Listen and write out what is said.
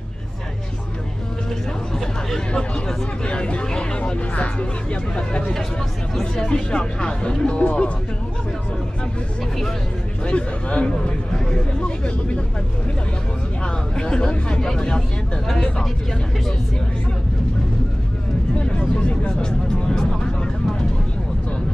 不需要怕人多。为什么？怕人太多了，要先等人少就下去。